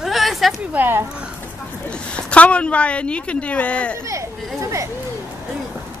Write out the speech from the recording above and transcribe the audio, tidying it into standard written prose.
It's everywhere. Come on, Ryan, you can do it. Do it. Do it.